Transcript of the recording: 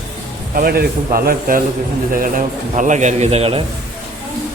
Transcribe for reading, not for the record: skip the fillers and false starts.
খাবারটা খুব ভালো একটা লোকেশন, জায়গাটা ভালো লাগে আর কি জায়গাটা।